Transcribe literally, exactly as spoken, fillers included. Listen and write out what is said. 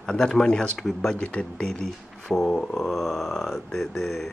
And that money has to be budgeted daily for uh, the, the.